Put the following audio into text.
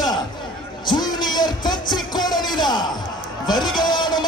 Junior തെച്ചിക്കോടനിത വരികയാണ്.